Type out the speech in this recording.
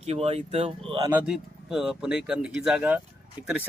किंवा इथं अनाधिपणे, कारण ही जागा एकतर.